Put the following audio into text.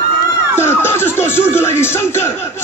तर त जस्तो असुरको लागि शङ्कर।